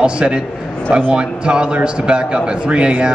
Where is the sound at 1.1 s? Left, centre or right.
Right.